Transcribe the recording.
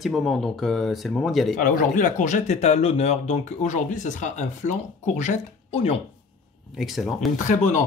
Petit moment, donc c'est le moment d'y aller. Voilà, aujourd'hui la courgette est à l'honneur. Donc aujourd'hui, ce sera un flan courgette oignon. Excellent. Une très bonne